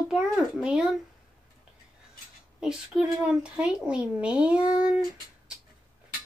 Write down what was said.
Apart, man. I screwed it on tightly, man.